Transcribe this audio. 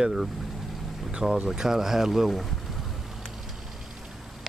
Because I kind of had a little.